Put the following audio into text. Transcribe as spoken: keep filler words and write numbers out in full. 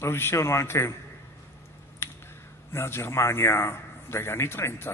Producevano anche nella Germania degli anni trenta.